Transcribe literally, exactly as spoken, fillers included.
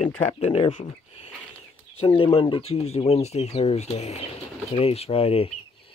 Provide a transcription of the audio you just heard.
Been trapped in there for Sunday, Monday, Tuesday, Wednesday, Thursday. Today's Friday.